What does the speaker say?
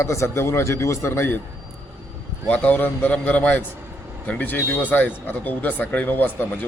आता सध्या उन्हाळ्याचे दिवस तर नाही आहेत, वातावरण गरम गरम आहेच, थंडीचे दिवस आहेच. आता तो उद्या सकाळी 9 वाजता म्हणजे.